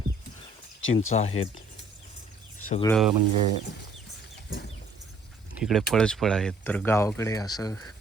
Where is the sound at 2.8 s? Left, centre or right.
Centre.